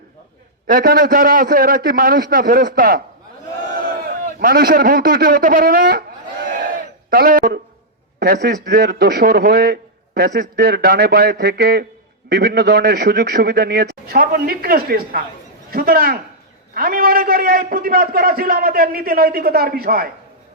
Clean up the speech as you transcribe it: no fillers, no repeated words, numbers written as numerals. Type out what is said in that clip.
এখানে যারা আছে এরা কি মানুষ না ফেরেশতা? মানুষের ভুল ত্রুটি হতে পারে না? তাহলে ফ্যাসিস্টদের দোসর হয়ে ফ্যাসিস্টদের ডানে বায়ে থেকে বিভিন্ন ধরনের সুযোগ সুবিধা নিয়েছে। সর্বনিকৃষ্ট স্থান। সুতরাং আমি মনে করি এই প্রতিবাদ করা ছিল আমাদের নীতি নৈতিকতার বিষয়।